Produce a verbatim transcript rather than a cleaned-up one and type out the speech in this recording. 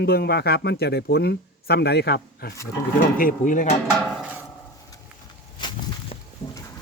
เบิ่งว่าครับ มันจะได้ผลซ้ำใดครับอ่ะเดี๋ยวผมก็จะลองเทปุ๋ยเลยครับ